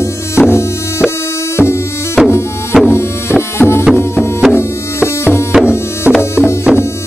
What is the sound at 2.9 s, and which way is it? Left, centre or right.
Music, left.